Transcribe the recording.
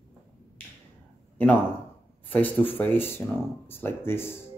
Face to face, it's like this.